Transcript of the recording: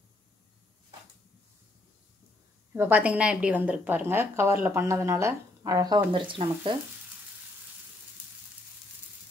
இப்போ பார்த்திங்கன்னா எப்படி வந்திருக்கு பாருங்கள். கவரில் பண்ணதுனால அழகாக வந்துருச்சு நமக்கு.